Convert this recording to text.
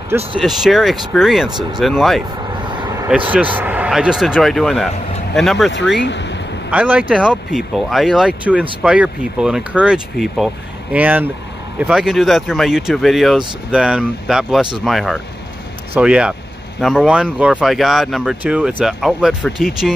Just to share experiences in life. I just enjoy doing that. And number three, I like to help people. I like to inspire people and encourage people. And if I can do that through my YouTube videos, then that blesses my heart. So yeah, number one, glorify God. Number two, it's an outlet for teaching.